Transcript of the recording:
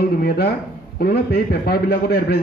তুমি এটা ক'লো নহয়, এই পেপাৰবিলাকতে এডভাৰটাইজ।